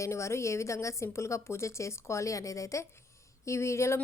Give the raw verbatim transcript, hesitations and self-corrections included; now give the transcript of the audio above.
లేని వారు ఏ విధంగా సింపుల్గా పూజ చేసుకోవాలి అనేది అయితే ఈ వీడియోలో.